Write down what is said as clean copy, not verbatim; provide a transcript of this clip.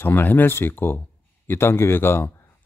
정말 헤맬 수 있고 이 땅 교회가